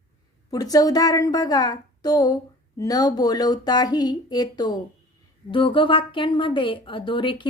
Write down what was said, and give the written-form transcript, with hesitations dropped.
पुढचं उदाहरण बघा, तो न बोलवताही येतो. दोघं वाक्यांमध्ये अधोरेखित.